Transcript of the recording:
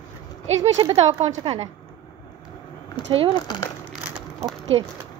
इसमें से बताओ कौन सा खाना है? अच्छा ये वाला खाना, ओके।